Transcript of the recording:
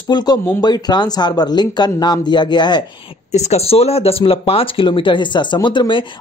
पुल को Mumbai trans harbour link का नाम दिया गया है। इसका 16.5 किलोमीटर हिस्सा समुद्र में।